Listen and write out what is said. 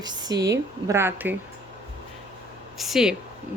Всі брати. Всі.